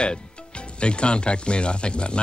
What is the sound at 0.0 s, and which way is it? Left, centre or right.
Speech, left.